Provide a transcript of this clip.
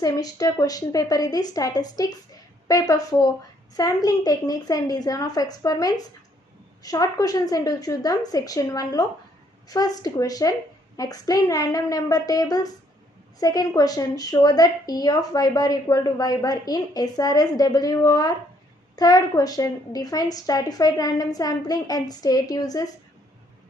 Semester question paper ఇది statistics paper 4, sampling techniques and design of experiments. Short questions ఏంటో చూద్దాం. Section 1లో first question, explain random number tables. Second question, show that E of y bar equal to y bar in SRSWOR. Third question, define stratified random sampling and state uses.